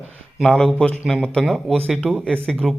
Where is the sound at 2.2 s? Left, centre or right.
Centre.